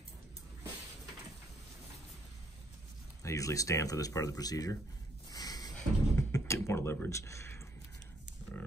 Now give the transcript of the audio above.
I usually stand for this part of the procedure. Get more leverage. All